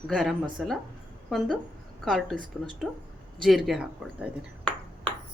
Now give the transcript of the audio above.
ಗರಂ ಮಸಾಲ, ಒಂದು 1/4 ಟೀ ಸ್ಪೂನಷ್ಟು ಜೀರಿಗೆ ಹಾಕ್ಕೊಳ್ತಾ ಇದ್ದೀನಿ.